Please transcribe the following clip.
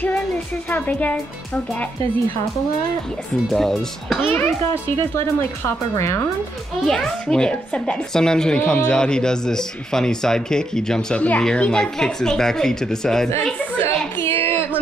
To him, this is how big he'll get. Does he hop a lot? Yes. He does. Oh my gosh, do you guys let him hop around? Yes, we do sometimes. Sometimes when he comes out, he does this funny side kick. He jumps up in the air and kicks his back feet to the side. That's so cute.